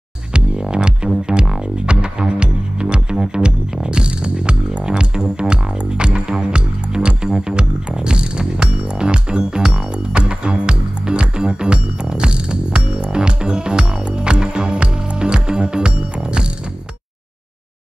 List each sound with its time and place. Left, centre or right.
0.3 s music: right